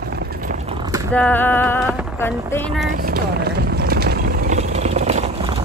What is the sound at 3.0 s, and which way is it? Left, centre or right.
Vehicle, right.